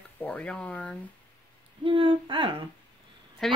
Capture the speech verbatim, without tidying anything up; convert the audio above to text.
Or yarn. Yeah, I don't know. Have you